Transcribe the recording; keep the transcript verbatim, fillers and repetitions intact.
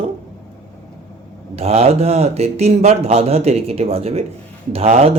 ধা ধা তে, তিনবার ধা ধা তেরে কেটে বাজাবে, ধা।